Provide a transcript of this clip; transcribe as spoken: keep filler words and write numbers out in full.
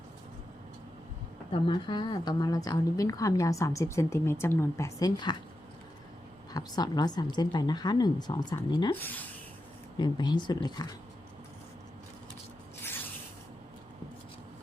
ต่อมาค่ะ ต่อมาเราจะเอาริบบิ้นความยาว สามสิบเซนติเมตรจำนวน แปด เส้นค่ะ พับสอดลอดสามเส้นไปนะคะ หนึ่ง สอง สาม นี่นะ ดึงไปให้สุดเลยค่ะ